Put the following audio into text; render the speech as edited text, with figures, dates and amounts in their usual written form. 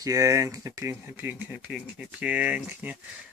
Pięknie, pięknie, pięknie, pięknie, pięknie.